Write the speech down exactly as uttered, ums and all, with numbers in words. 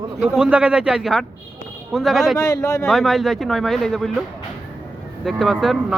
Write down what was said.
তো কোন জায়গায় যাইছে আজকে হাট? কোন জায়গায় যাইছে? নয় মাইল যাইছি, নয় মাইল। এই যে বললো, দেখতে পাচ্ছেন।